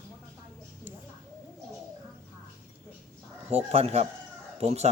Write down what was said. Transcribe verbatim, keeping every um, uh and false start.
หกพันครับ ผมสั่ง